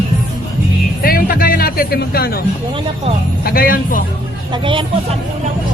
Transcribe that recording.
Te, yung tagayan natin, te, magkano? Yung ano po, Tagayan po. Tagayan po, 10 lang po.